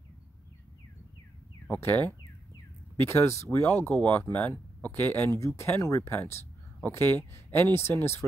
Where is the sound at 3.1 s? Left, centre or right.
Left.